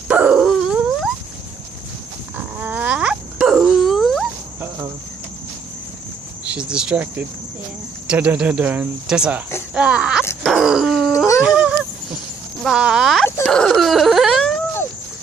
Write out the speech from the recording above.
Boo. Ah, boo. Uh-oh. She's distracted. Yeah. Dun dun dun dun. Tessa. Ah, boo. Ah, boo.